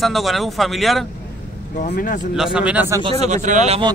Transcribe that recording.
Con algún familiar, los amenazan con secuestrar la moto.